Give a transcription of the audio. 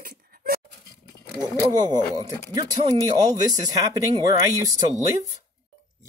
Whoa, whoa, whoa, whoa. You're telling me all this is happening where I used to live?